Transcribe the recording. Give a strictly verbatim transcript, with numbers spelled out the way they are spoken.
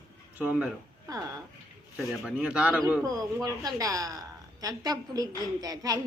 சுகம் வரும். ஆ. சரி, அப்போ நீங்கள் தார இப்போ உங்களுக்கு அந்த தட்டை பிடிக்கின்ற தண்ணி.